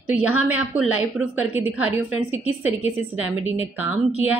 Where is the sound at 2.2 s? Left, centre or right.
Right.